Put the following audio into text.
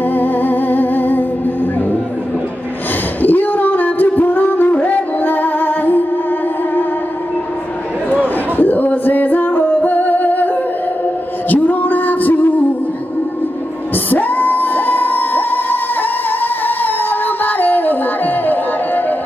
You don't have to put on the red light. Those days are over. You don't have to sell nobody.